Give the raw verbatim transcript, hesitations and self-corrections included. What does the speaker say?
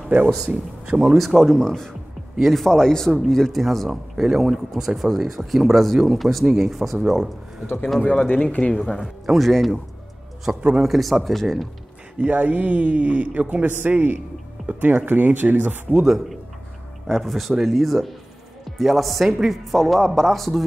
Chapéu assim, chama Luiz Cláudio Manfio. E ele fala isso e ele tem razão. Ele é o único que consegue fazer isso. Aqui no Brasil eu não conheço ninguém que faça viola. Eu toquei na viola dele, incrível, cara. É um gênio. Só que o problema é que ele sabe que é gênio. E aí eu comecei, eu tenho a cliente Elisa Fukuda, a professora Elisa, e ela sempre falou, ah, abraço do